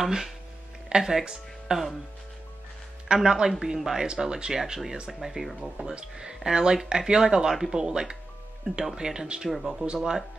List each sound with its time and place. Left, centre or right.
0.0 s speech: centre
3.2 s speech: centre
5.8 s speech: centre